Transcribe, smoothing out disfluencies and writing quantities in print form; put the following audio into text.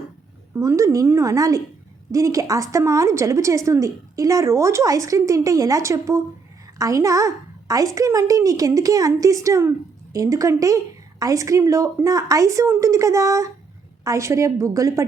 ముందు నిన్ను అనాలి. దీనికి అస్తమాను జలుబు చేస్తుంది. ఇలా రోజు ఐస్ క్రీమ్ తింటే ఎలా చెప్పు? అయినా ఐస్ క్రీమ్ అంటే నీకెందుకే అంత ఇష్టం? ఎందుకంటే ఐస్ క్రీంలో నా ఐసు ఉంటుంది కదా. ఐశ్వర్య బుగ్గలు.